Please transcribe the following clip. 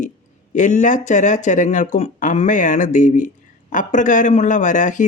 എല്ലാ ചരാചരങ്ങൾക്കും അമ്മയാണ് ദേവി. അപ്രകാരമുള്ള വരാഹി.